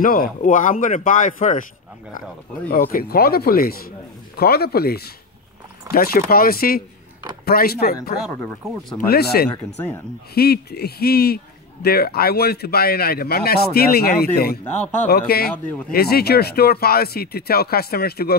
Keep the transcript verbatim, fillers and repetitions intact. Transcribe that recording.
No, well, I'm gonna buy first. I'm gonna call the police. Okay, call the police. Call the police. That's your policy? Price. You're not entitled to record somebody Listen, without their consent. He, he, there. I wanted to buy an item. I'm I not stealing anything. With, I apologize, okay. I'll deal with him. Is it your that. store policy to tell customers to go?